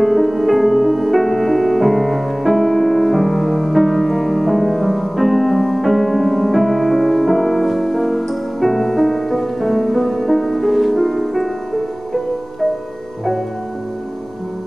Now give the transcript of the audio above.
(no speech)